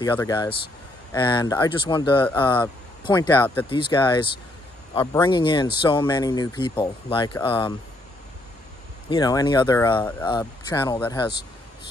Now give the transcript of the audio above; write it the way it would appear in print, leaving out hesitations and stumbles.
The other guys. And I just wanted to point out that these guys are bringing in so many new people, like, you know, any other channel that has